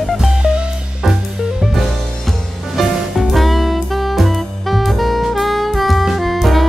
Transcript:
(no speech)